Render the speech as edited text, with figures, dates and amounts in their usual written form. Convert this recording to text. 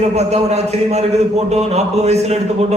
பார்த்தா ஒரு ஆச்சரியமா இருக்குது. போட்டோ 40 வயசுல எடுத்த போட்டோ.